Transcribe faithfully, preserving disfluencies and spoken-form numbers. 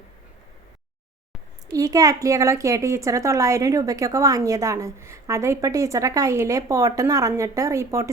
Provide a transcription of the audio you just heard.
ഈ കാറ്റ്ലിയകളൊക്കെ ടീച്ചർ തൊള്ളായിരം രൂപയ്ക്കൊക്കെ വാങ്ങിയതാണ്. അത് ഇപ്പോൾ ടീച്ചറുടെ കയ്യിൽ പോട്ട് നിറഞ്ഞിട്ട് റീപോട്ട്.